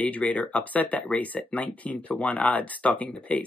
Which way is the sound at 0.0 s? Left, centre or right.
Left.